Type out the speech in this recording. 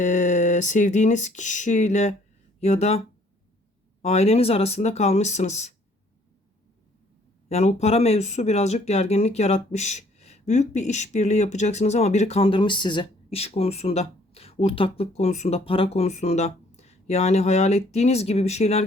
Sevdiğiniz kişiyle ya da aileniz arasında kalmışsınız. Yani o para mevzusu birazcık gerginlik yaratmış. Büyük bir işbirliği yapacaksınız ama biri kandırmış sizi iş konusunda, ortaklık konusunda, para konusunda. Yani hayal ettiğiniz gibi bir şeyler.